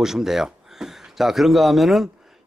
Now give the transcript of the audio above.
보시면 돼요. 자, 그런가 하면은.